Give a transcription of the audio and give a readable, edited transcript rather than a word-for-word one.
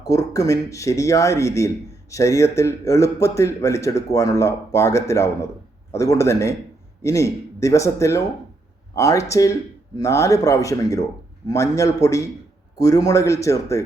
Curcumin ശരിയായ രീതിയിൽ ശരീരത്തിൽ എളുപ്പത്തിൽ വലിച്ചെടുക്കുവാനുള്ള പാകത്തിലാവുന്നത്. അതുകൊണ്ട് തന്നെ ഇനി ദിവസത്തിലോ ആഴ്ചയിൽ 4 പ്രാവശ്യമെങ്കിലോ മഞ്ഞൾപ്പൊടി കുരുമുളകിൽ ചേർത്ത്.